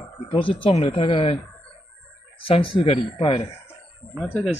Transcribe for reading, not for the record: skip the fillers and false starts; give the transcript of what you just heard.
也都是种了大概3、4个礼拜了。那这个。